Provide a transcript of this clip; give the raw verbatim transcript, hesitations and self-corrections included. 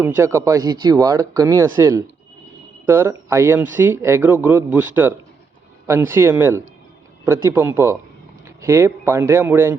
तुमच्या कपाशीची वाढ कमी असेल तर I M C agro growth booster ऐंशी एम एल प्रतिपंप हे पांढऱ्या मुळ्यांच्या.